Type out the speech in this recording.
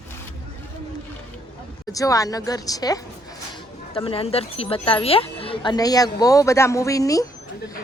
જો આ નગર છે, તમને અંદરથી બતાવીએ. અને અહીંયા બહુ બધા મૂવીની.